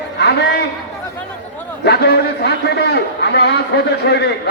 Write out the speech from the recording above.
আমি জাতীয়তাবাদী ছাত্র দল, আমরা রাজপথের সৈনিক।